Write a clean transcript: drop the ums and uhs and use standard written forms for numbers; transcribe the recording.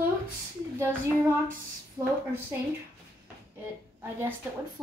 Floats. Does your rocks float or sink? I guessed it would float.